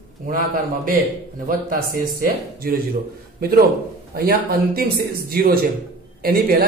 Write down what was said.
ગુણાકારમાં 2 અને વત્તા શેષ છે 0 0. મિત્રો, અહીંયા અંતિમ શેષ 0 છે, એની પહેલા.